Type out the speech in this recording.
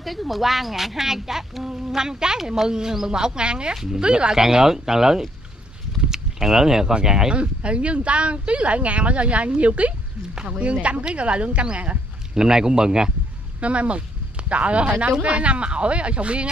Ký cứ 13 ngàn, hai trái, năm trái thì 10, 11 ngàn á. Ký lại càng lớn thì con càng ấy. Ừ, thì như người ta ký lại ngàn mà giờ nhiều ký. Nhưng trăm ký là lương 100 ngàn rồi. Năm nay cũng mừng ha. Năm nay mừng. Trời ơi, hồi năm cái năm ổi ở sầu riêng.